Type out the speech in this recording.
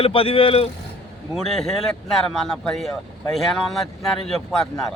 10,000. 3,000 ఇస్తున్నారు, మన 1500 ఇస్తున్నారని చెప్పుకుంటున్నారు.